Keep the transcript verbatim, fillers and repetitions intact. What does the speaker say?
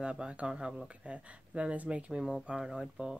But I can't have a look at it. But then it's making me more paranoid, but